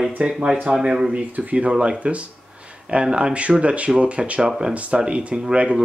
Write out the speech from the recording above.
I take my time every week to feed her like this, and I'm sure that she will catch up and start eating regularly.